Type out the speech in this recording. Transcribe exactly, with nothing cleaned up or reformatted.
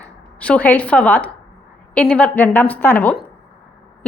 ഷുഹൈൽ ഫവാദ് എന്നിവർ രണ്ടാം സ്ഥാനവും.